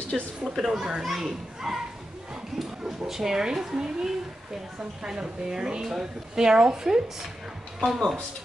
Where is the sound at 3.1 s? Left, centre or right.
Centre.